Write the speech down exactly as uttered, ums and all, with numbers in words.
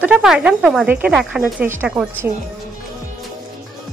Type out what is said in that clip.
যতটা পারলাম তোমাদেরকে দেখানোর চেষ্টা করছি।